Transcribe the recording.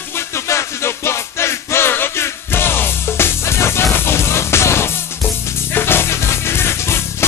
With the match in the box, they burn. I'm getting dumb. I never ever will I stop. As long as I can hear.